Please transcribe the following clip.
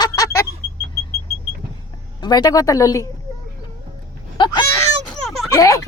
బయటకు పోతా లొల్లి. ఏ.